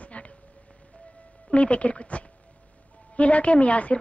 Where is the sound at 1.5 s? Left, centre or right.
Left.